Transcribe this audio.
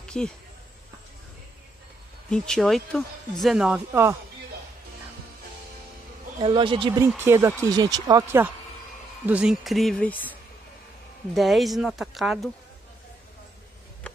Aqui. 28, 19, ó. É loja de brinquedo aqui, gente. Ó aqui, ó. Dos Incríveis. 10 no atacado.